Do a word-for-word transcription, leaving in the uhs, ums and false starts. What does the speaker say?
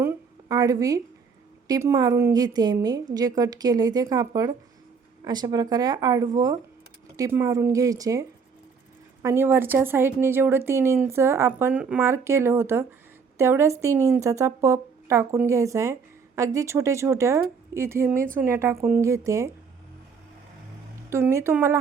आडवी टीप मारून घेते मी. जे कट केले ते कापड अशा प्रकारे आडवं टीप मारून घ्यायचे आणि वरच्या साईडने जेवढं तीन इंच आपण मार्क केलं होतं तेवढ्याच तीन इंचाचा पप टाकून घ्यायचा आहे. अगदी छोटे छोट्या इथे मी चुन्या टाकून घेते. तुम्ही तुम्हाला.